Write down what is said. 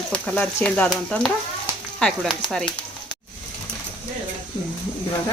ಸ್ವಲ್ಪ colour change ಆದವು ಅಂತಂದ್ರೆ ಹಾಕಿಬಿಡೋಣ ಸಾರಿಗೆ. ಇವಾಗ.